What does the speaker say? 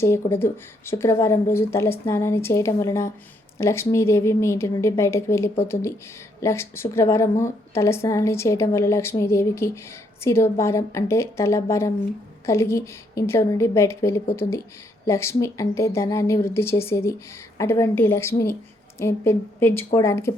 చేయకూడదు. శుక్రవారం రోజు తల స్నానాన్ని చేయటం వలన లక్ష్మీదేవి మీ ఇంటి నుండి బయటకు వెళ్ళిపోతుంది. శుక్రవారము తలస్నానాన్ని చేయటం వల్ల లక్ష్మీదేవికి శిరోభారం అంటే తలభారం కలిగి ఇంట్లో నుండి బయటకు వెళ్ళిపోతుంది. లక్ష్మి అంటే ధనాన్ని వృద్ధి చేసేది. అటువంటి లక్ష్మిని పెంచుకోవడానికి.